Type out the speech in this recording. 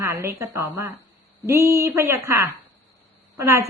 หาดเล็กก็ตอบว่า ดีพะยะค่ะ พระรา